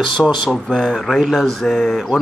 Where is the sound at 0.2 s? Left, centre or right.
Centre.